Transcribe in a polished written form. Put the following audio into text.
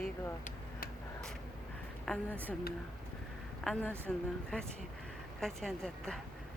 이거 안는순 같이 앉았다.